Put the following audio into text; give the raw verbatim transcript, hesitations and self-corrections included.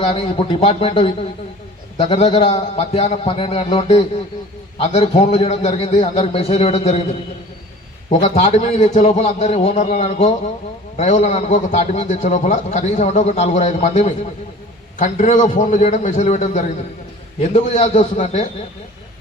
కానీ ఇప్పుడు డిపార్ట్మెంట్ దగ్గర దగ్గర మధ్యాహ్నం పన్నెండు గంటల నుండి అందరికి ఫోన్లు చేయడం జరిగింది, అందరికి మెసేజ్ చేయడం జరిగింది. ఒక తాటి మీద తెచ్చే లోపల అందరినీ ఓనర్లను అనుకో, డ్రైవర్లను అనుకో, ఒక తాటి మీద తెచ్చే లోపల కనీసం అంటే ఒక నలుగురు ఐదు మంది కంటిన్యూగా ఫోన్లు చేయడం, మెసేజ్ పెట్టడం జరిగింది. ఎందుకు చేయాల్సి వస్తుందంటే.